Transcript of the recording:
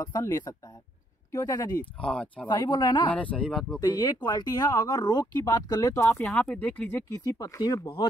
ले सकता है। क्यों चाचा जी? हाँ, अच्छा। सही बोल रहे हैं ना? नहीं, सही बात। तो ये क्वालिटी है। अगर रोग की बात कर ले तो आप यहाँ पे देख लीजिए, किसी पत्ती में बहुत।